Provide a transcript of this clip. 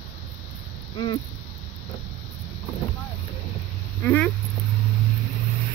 Mm. Mhm.